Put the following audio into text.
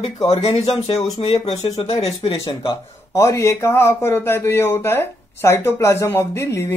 Organisms है उसमें ये प्रोसेस होता है रेस्पिरेशन का। और ये कहाँ ऑकर होता है, तो ये होता है cytoplasm of the living.